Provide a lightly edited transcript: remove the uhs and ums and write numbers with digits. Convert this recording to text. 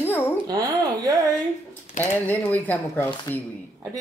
You. Oh, yay. And then we come across seaweed.